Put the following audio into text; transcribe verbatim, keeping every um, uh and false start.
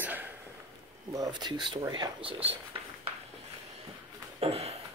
Love two-story houses.